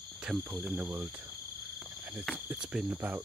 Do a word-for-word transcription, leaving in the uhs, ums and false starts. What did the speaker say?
Temple in the world, and it's it's been about.